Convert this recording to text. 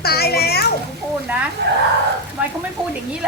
ตายแล้ว เขาพูดนะ ทำไมเขาไม่พูดอย่างนี้